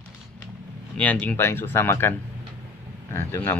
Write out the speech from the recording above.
Ini anjing paling susah makan. Nah, itu nggak.